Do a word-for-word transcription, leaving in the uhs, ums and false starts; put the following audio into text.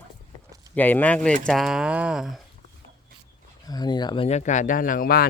ใหญ่มากเลยจ้า อ่านี่แหละบรรยากาศด้านหลังบ้าน